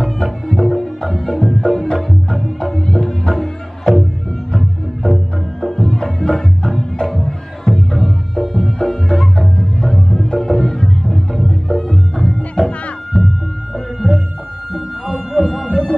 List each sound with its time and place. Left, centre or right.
0.2 s music: centre
2.6 s music: centre
4.6 s music: centre
7.7 s music: centre
14.0 s music: left
15.3 s music: centre
15.7 s music: centre